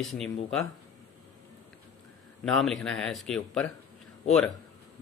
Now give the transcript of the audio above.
इस नींबू का नाम लिखना है इसके ऊपर। और।